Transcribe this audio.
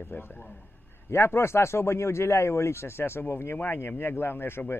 Это. Я просто особо не уделяю его личности особого внимания. Мне главное, чтобы